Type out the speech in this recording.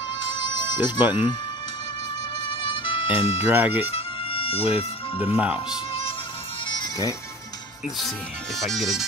This button and drag it with the mouse. Okay, let's see if I can get a